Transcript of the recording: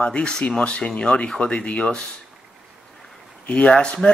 Amadísimo Señor, Hijo de Dios, y hazme.